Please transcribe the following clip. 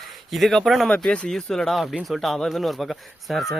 இதுக்கப்புறம் நம்ம பேசி யூஸ் இல்லடா அப்படின்னு சொல்லிட்டு அவர் ஒரு பக்கம் சார் சார்.